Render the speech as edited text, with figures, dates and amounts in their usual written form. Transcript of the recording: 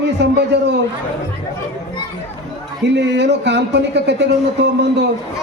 ಸಂಭಾಜರು ಇಲ್ಲಿ ಏನೋ ಕಾಲ್ಪನಿಕ ಕಥೆಗಳನ್ನು ತಗೊಂಬಂದು.